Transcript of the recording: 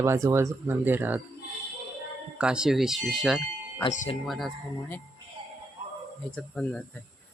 बाजूबाजू मंदिरात काशी विश्वेश्वर. आज शनिवार असल्यामुळे ह्याच्यात पण जात आहे.